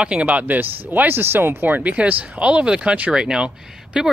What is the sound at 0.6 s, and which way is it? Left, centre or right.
Speech, right.